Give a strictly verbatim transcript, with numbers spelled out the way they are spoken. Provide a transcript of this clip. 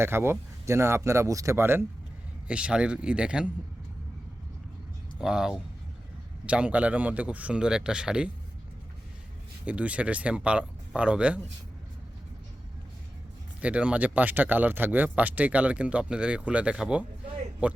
দেখাবো যেন আপনারা বুঝতে পারেন। এই শাড়ির ই দেখেন, ওয়াও, জাম কালারের মধ্যে খুব সুন্দর একটা শাড়ি। এই দুই সাইডের সেম পার পার হবে। এটার মাঝে পাঁচটা কালার থাকবে, পাঁচটাই কালার কিন্তু আপনাদেরকে খুলে দেখাবো।